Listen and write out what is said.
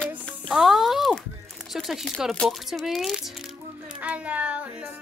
Oh, she looks like she's got a book to read. I know.